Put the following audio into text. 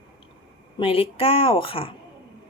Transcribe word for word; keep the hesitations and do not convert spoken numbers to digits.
หมายเลขเก้าค่ะ